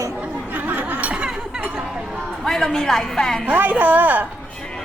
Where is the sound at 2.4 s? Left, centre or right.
Centre.